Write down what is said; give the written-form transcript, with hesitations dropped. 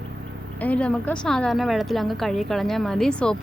എന്നിട്ട് നമുക്ക് സാധാരണ വെള്ളത്തിൽ അങ്ങ് കഴുകി കളഞ്ഞാൽ മതി. സോപ്പ്.